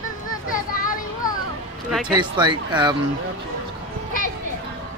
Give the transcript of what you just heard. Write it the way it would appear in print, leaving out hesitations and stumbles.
It tastes like